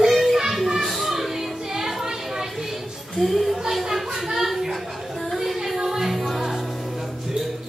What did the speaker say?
妇女节，欢迎来听，谢谢各位。